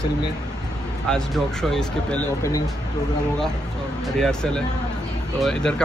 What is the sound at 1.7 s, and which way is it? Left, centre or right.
Speech, centre.